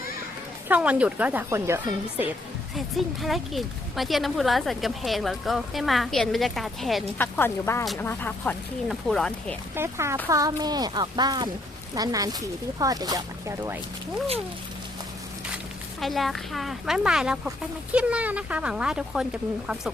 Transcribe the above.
ช่วงวันหยุดก็จะคนเยอะเป็นพิเศษ เสร็จสิ้นภารกิจมาเที่ยวน้ำพุร้อนสันกำแพงแล้วก็ได้มาเปลี่ยนบรรยากาศแทนพักผ่อนอยู่บ้านมาพักผ่อนที่น้ำพุร้อนแทนได้พาพ่อแม่ออกบ้านนานๆทีที่พ่อจะออกมาเที่ยวด้วย ไปแล้วค่ะบ๊ายบายแล้วพบกันใหม่คลิปหน้านะคะ หวังว่าทุกคนจะมีความสุข.